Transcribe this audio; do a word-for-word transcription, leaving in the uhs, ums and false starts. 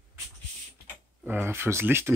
Äh, fürs Licht im